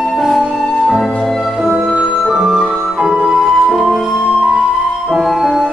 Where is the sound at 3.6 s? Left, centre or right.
Centre.